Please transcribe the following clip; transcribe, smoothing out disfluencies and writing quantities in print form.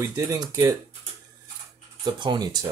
We didn't get the ponytail.